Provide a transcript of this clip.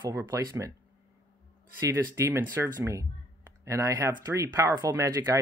Replacement. See, this demon serves me, and I have 3 powerful magic